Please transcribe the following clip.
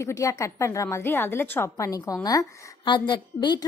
குட்டியாக கட் பண்ணுற மாதிரி அதில் சாப் பண்ணிக்கோங்க. அந்த பீட்ரூட்.